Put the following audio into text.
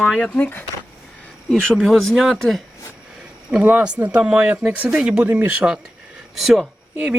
Маятник. І щоб його зняти, власне, там маятник сидить і буде мішати. Все. І він.